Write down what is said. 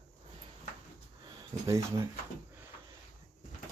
The basement.